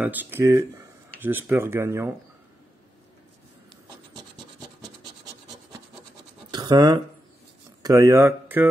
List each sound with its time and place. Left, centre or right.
0.0 s speech: centre
4.1 s rub: centre
6.5 s a sound: centre
7.8 s speech: centre